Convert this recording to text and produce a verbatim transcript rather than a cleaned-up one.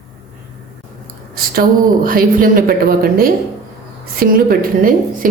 Stove high ఫ్లేమ్లో పెట్టబాకండి, సిమ్లో పెట్టండి. సిమ్.